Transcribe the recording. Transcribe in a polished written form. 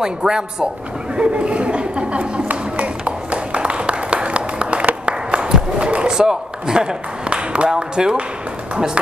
And Gramsel. So, round two, Mr.